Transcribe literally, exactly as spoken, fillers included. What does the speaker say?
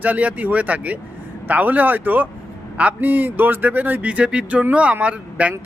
জালিয়াতি হয়ে থাকে, তাহলে হয়তো আপনি দোষ দেবেন ওই বিজেপির জন্য আমার ব্যাংক।